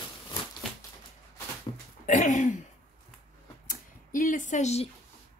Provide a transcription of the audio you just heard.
Il s'agit